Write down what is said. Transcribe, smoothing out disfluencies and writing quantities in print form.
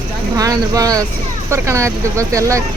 ಭಾಳ ಅಂದ್ರೆ ಭಾಳ ಸೂಪರ್ ಕಾಣಕತ್ತೈತಿ ಬಸ್ ಎಲ್ಲ.